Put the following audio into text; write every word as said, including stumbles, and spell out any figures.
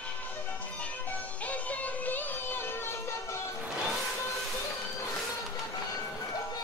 Es así o no es así, es así o no es así.